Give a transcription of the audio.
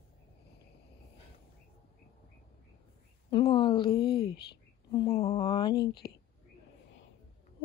Малыш, маленький.